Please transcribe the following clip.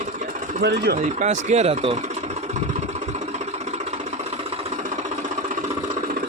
ઉભા રહેજો. એ 5 ગેર હતો.